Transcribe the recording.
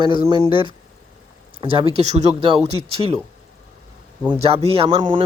ম্যানেজমেন্টের জাভিকে সুযোগ দেওয়া উচিত ছিল। এবং জাভি আমার মনে